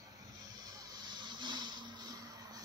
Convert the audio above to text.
(no speech)